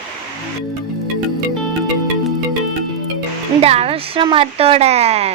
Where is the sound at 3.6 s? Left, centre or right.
Right.